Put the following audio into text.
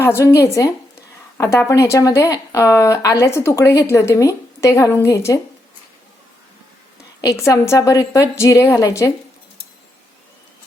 भाजून घ्यायचे. आता आपण ह्याच्यामध्ये आल्याचे तुकडे घेतले होते मी, ते घालून घ्यायचे. एक चमचाभर इतपत जिरे घालायचे.